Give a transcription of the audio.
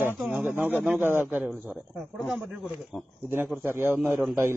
നമുക്ക് ആൾക്കാരെ വിളിച്ചു പറയാം. കൊടുക്കാൻ പറ്റി കൊടുക്കും. ഇതിനെക്കുറിച്ച് അറിയാവുന്നവരുണ്ടെങ്കിൽ.